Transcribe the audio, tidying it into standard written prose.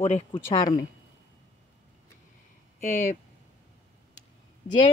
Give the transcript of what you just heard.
Por escucharme. Llega.